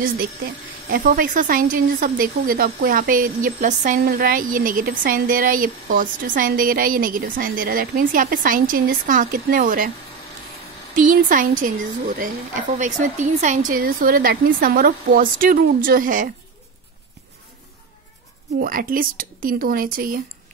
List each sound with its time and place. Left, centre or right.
0.8 s a woman's voice: right
11.0 s a woman's voice: right
18.6 s a woman's voice: right